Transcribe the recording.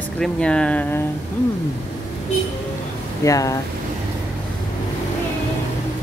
Es krimnya. Ya.